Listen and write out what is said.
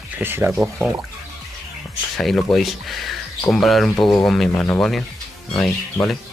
Es que si la cojo, pues ahí lo podéis comparar un poco con mi mano, ¿vale? Ahí, ¿vale?